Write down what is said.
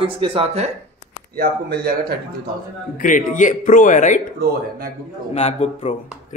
के साथ है, ये आपको मिल जाएगा 32,000। ग्रेट। ये प्रो है, राइट? प्रो है, MacBook pro. MacBook pro.